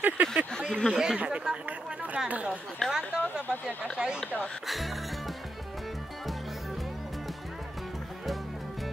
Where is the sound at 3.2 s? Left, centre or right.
Left.